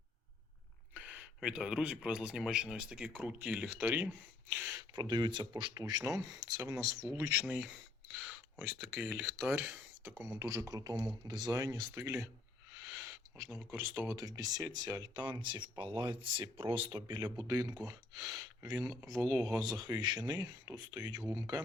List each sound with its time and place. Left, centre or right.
0.9 s a sound: centre
1.4 s speech: centre
4.9 s speech: right
5.7 s speech: right
7.4 s speech: centre
9.2 s speech: right
10.2 s speech: right
11.9 s speech: right
12.9 s owl: right
13.7 s speech: right
14.2 s speech: right
17.4 s speech: right